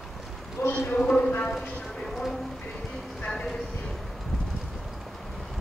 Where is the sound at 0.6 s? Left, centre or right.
Left.